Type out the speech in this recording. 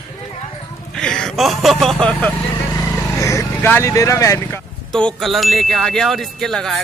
गाली दे रहा बहन का। तो वो कलर लेके आ गया और इसके लगाया।